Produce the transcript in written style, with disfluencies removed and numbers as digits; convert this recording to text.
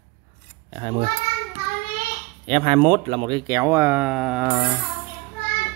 F20. F21 là một cái kéo.